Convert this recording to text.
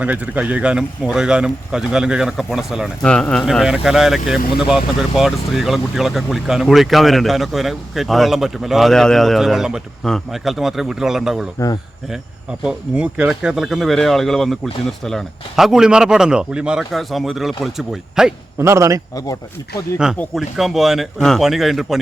കഴിച്ചിട്ട് കയ്യേകാനും മുറകാനും കജുങ്കാലും കഴിക്കാനൊക്കെ പോണ സ്ഥലമാണ്. പിന്നെ വേനൽക്കാലമായാലും കേമ്പുന്ന ഭാഗത്തൊക്കെ ഒരുപാട് സ്ത്രീകളും കുട്ടികളൊക്കെ കുളിക്കാനും കുളിക്കാൻ വരുന്നുണ്ട്. അലക്കാനൊക്കെ കിണറ്റിൽ വെള്ളം പറ്റും. എല്ലാവർക്കും വെള്ളം പറ്റും. മഴക്കാലത്ത് മാത്രമേ വീട്ടിൽ വെള്ളം ഉണ്ടാവുള്ളൂ. അപ്പോൾ കിഴക്കേ തലക്കുന്ന വരെ ആളുകൾ വന്ന് കുളിച്ചിരുന്ന സ്ഥലമാണ്. ആ കുളിമാറപ്പാടുണ്ടോ? കുളിമാറൊക്കെ സാമൂതിരികൾ പൊളിച്ചു പോയി. ഹൈ, ഒന്നാണ്. അത് പോട്ടെ. ഇപ്പൊ കുളിക്കാൻ പോകാൻ ഒരു പണി കഴിഞ്ഞിട്ട് പണി.